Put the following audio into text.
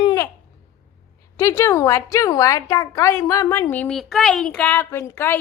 เนี่ย ถึงว่าถ้าไก่มันมีไข่ก็เป็นไก่